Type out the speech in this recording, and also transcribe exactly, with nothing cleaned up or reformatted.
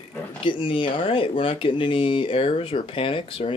Getting the, alright, we're not getting any errors or panics or anything.